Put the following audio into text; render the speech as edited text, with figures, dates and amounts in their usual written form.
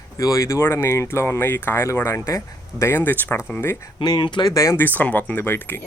ఇదిగో ఇది కూడా నీ ఇంట్లో ఉన్న ఈ కాయలు కూడా అంటే దయ్యం తెచ్చి పెడుతుంది, నీ ఇంట్లో ఈ దయ్యం తీసుకొని పోతుంది బయటికి.